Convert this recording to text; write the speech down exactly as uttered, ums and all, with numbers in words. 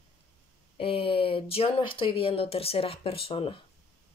Eh, yo no estoy viendo terceras personas.